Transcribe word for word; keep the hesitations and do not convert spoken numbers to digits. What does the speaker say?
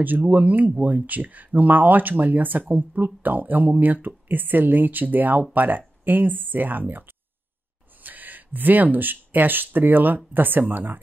De lua minguante, numa ótima aliança com Plutão. É um momento excelente, ideal para encerramento. Vênus é a estrela da semana.